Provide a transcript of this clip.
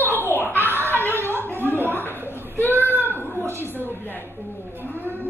А, ну. Ну, там гроші заробляють. О.